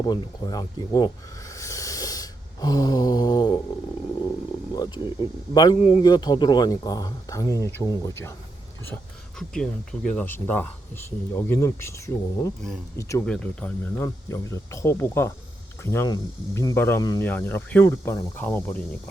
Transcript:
카본도 거의 안 끼고 맑은 공기가 더 들어가니까 당연히 좋은 거죠. 그래서 흡기는 두 개 다신다. 그래서 여기는 필수고 이쪽에도 달면은 여기서 터보가 그냥 민바람이 아니라 회오리바람을 감아버리니까.